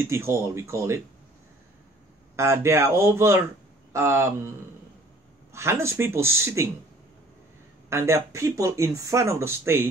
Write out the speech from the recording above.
Hall, we call it. There are over hundreds of people sitting, and there are people in front of the stage.